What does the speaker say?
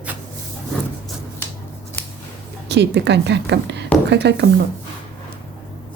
ขีดไปก่อนค่ะค่อยๆกำหนด